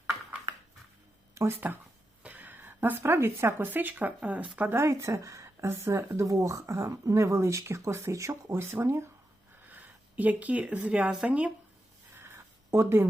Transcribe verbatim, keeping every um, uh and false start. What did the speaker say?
Ось так. Насправді ця косичка складається з двох невеличких косичок, ось вони, які зв'язані один.